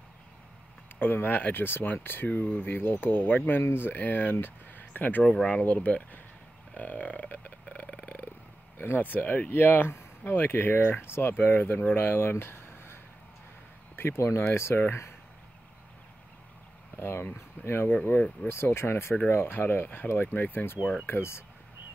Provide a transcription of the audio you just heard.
Other than that, I just went to the local Wegmans and kind of drove around a little bit. And that's it. Yeah, I like it here. It's a lot better than Rhode Island. People are nicer. You know, we're still trying to figure out how to like make things work, because